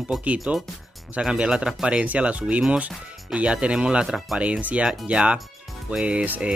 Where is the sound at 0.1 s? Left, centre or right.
Centre.